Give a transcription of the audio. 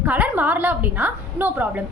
Colour மாறல அப்படின்னா no problem.